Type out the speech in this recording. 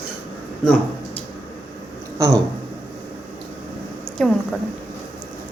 না, আহ। কেমন করে?